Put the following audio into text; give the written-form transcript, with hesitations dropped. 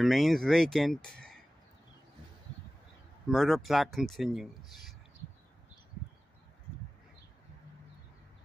Remains vacant. Murder plot continues.